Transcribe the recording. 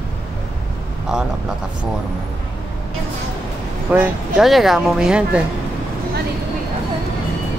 A la plataforma. Pues ya llegamos, mi gente.